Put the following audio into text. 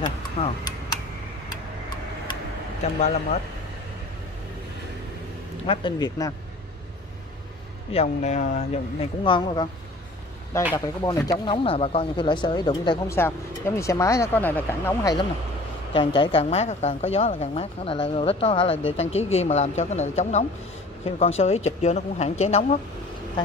Nè, 135S Made in Việt Nam. Cái dòng này cũng ngon bà con. Đây đặc biệt cái bô này chống nóng nè bà con, nhiều khi lại sơ ý đụng đây không sao, giống như xe máy nó có này là cản nóng hay lắm nè, càng chạy càng mát, càng có gió là càng mát. Cái này là đích đó phải là để trang trí riêng mà làm cho cái này là chống nóng, khi con sơ ý chụp vô nó cũng hạn chế nóng lắm.